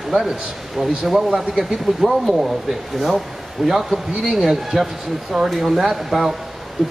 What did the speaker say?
Lettuce. Well, he said, well, we'll have to get people to grow more of it, you know. We are competing, as Jefferson Authority on that, about the